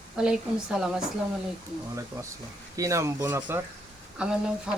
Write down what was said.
ওয়ালাইকুম সালাম, আসসালামু আলাইকুম। ওয়ালাইকুম আসসালাম। কি নাম বোন আপনার? আমার নাম।